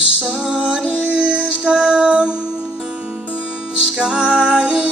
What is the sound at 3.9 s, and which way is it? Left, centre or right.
Music, right.